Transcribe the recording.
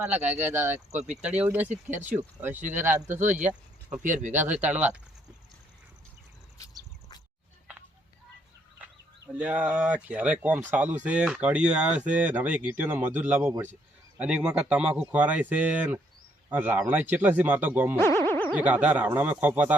લગાય ગયા દાદા, કોઈ પિત્તળી એવું જશે ઘેર શું? હવે શું ઘેર આજ તો શું છે, પણ ફેર ભેગા થઈ ત્રણ વાત. અલ્યા, ક્યારે કોમ ચાલુ છે, કડીઓ આવે છે ને હવે એક ઈટીઓનો મજૂર લાવવો પડશે અને એક માં તમાકુ ખોરાય છે ને અને રાવણા કેટલા છે મારે તો ગામમાં એક આધા રાવણામાં ખોપતા.